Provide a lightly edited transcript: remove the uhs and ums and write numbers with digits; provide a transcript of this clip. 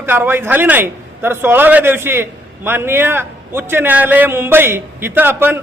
कारवाई झाली नाही तर 16व्या दिवशी माननीय उच्च न्यायालय मुंबई इथं आपण.